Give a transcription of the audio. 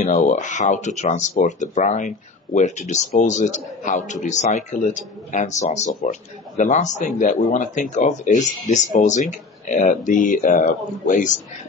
How to transport the brine, where to dispose it, how to recycle it, and so on and so forth. The last thing that we want to think of is disposing the waste.